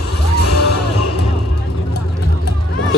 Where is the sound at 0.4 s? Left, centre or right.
Left.